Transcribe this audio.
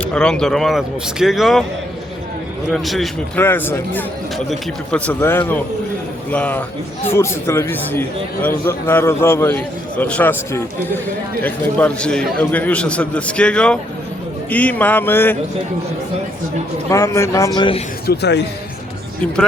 Rondo Romana Dmowskiego. Wręczyliśmy prezent od ekipy PCDN-u dla twórcy telewizji narodowej warszawskiej, jak najbardziej Eugeniusza Sendeckiego. I mamy tutaj imprezę.